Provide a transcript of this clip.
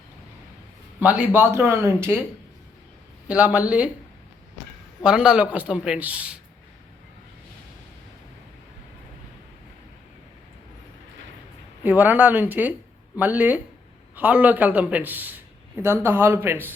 మళ్ళీ బాత్రూమ్ నుంచి ఇలా మళ్ళీ వరండాలోకి వస్తాం ఫ్రెండ్స్. ఈ వరండా నుంచి మళ్ళీ హాల్లోకి వెళ్తాం ఫ్రెండ్స్. ఇదంతా హాల్ ఫ్రెండ్స్.